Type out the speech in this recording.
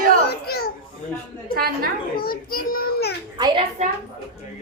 छान ना? ऐराचा.